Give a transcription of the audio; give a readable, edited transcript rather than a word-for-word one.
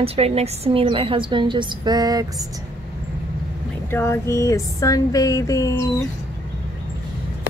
It's right next to me that my husband just fixed. My doggy is sunbathing.